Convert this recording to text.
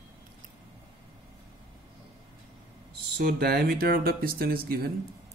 So diameter of the piston is given.